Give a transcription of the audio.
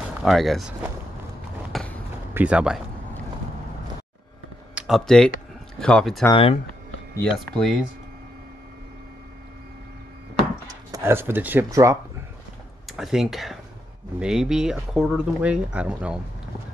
All right, guys. Peace out. Bye. Update. Coffee time. Yes, please. As for the chip drop, I think maybe a quarter of the way. I don't know.